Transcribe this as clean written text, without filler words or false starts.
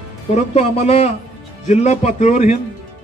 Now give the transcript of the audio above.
परंतु आम्हाला जिल्हा पातळीवर ही.